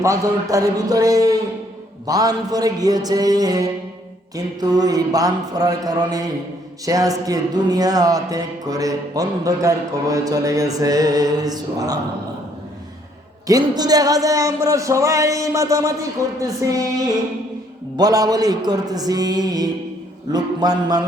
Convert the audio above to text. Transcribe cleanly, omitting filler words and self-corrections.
পাঁজরটার ভিতরে বান পড়ে গিয়েছে, কিন্তু এই বান পড়ার কারণে সে আজকে দুনিয়া ত্যাগ করে অন্ধকার কবরে চলে গেছে। কিন্তু দেখা যায় আমরা সবাই মাতামাতি করতেছি, বলা বলি করতেছি, লুকমান মানুষ।